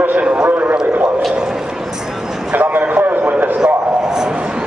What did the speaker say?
Listen really, really close, because I'm going to close with this thought.